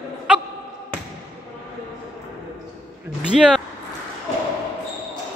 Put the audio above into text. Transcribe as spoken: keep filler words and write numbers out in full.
Hop. Bien.